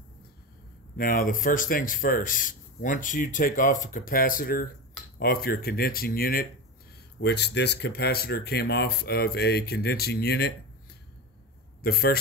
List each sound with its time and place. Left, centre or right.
0.9 s speech: left
11.8 s speech: left